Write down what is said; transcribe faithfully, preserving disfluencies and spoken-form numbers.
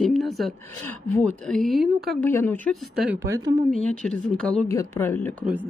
Назад. Вот. И, ну, как бы я на учете стою, поэтому меня через онкологию отправили кровь.